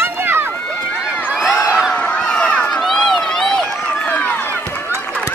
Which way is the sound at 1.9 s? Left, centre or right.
Centre.